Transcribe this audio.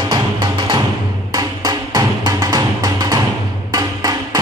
(no speech)